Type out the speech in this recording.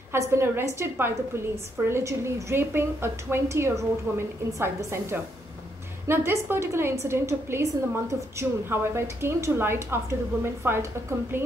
Has been arrested by the police for allegedly raping a 20-year-old woman inside the center. Now, this particular incident took place in the month of June. However, it came to light after the woman filed a complaint.